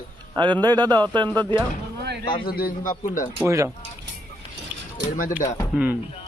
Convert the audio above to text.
আর এন্দা এটা দাও তো, এন্দা দিয়া। 502 ইঞ্চি মাপ কোনটা? ওইটা। এর মধ্যেটা। হুম।